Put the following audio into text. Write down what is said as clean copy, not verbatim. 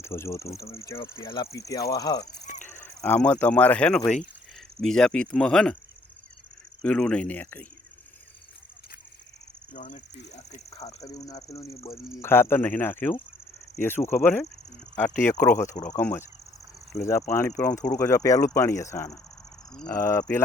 તો જો તું. તમે વિચારો, પહેલા પીતે આવા હા. આમાં તમારે હે ને ભાઈ, બીજા પિત્તમાં હે ને પેલું નહીં નીકળી. જો આને આ કંઈક ખાતર એવું નાખેલું ને એ બળી. ખાતર નહીં નાખ્યું. એ શું ખબર હે, આ ટેકરો હે થોડો કમ જ, એટલે જ આ પાણી પીવામાં થોડુંક જ, આ પહેલું જ પાણી હશે આને. પેલા.